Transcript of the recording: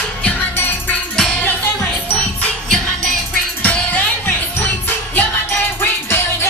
Yeah, my name ring bell. It's Queen T. Yeah, my name ring bell. It's Queen T. Yeah, my name ring bell.